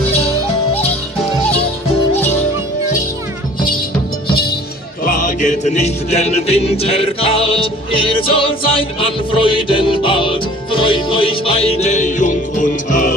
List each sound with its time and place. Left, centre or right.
5.0 s music: left